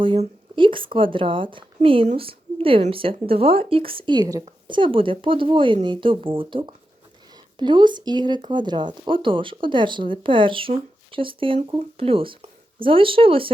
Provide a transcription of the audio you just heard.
Х квадрат мінус, дивимося, 2xy. Це буде подвоєний добуток, плюс y квадрат. Отож, одержали першу частинку, плюс залишилося.